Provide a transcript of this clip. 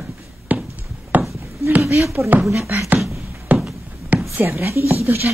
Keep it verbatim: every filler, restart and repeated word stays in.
No lo veo por ninguna parte. ¿Se habrá dirigido ya?